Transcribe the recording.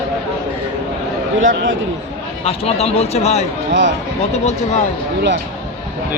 2 lakh 35। Customer দাম বলছে ভাই? হ্যাঁ। কত বলছে ভাই? 2 লাখ।